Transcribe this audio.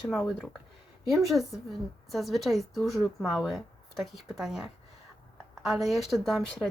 Czy mały druk? Wiem, że zazwyczaj jest duży lub mały w takich pytaniach, ale ja jeszcze dodałam średni.